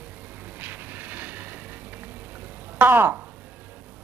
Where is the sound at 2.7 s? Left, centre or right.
Right.